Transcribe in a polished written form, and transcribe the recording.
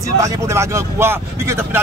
Di l pa gen pwoblèm a grangou a, li gentan fin.